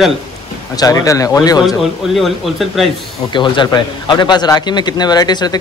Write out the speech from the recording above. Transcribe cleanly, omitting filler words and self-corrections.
अच्छा, रिटेल नहीं, only wholesale. Only wholesale price. Okay, wholesale price. अपने पास राखी में कितने वैरायटीज रहते?